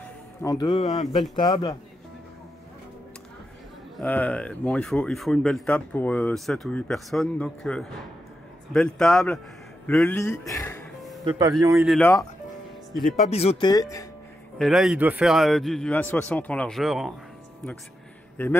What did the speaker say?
En deux, hein, belle table. Bon, il faut une belle table pour 7 ou 8 personnes. Donc, belle table. Le lit de pavillon, il est là. Il n'est pas biseauté. Et là, il doit faire du 1,60 en largeur. Hein. Donc, et même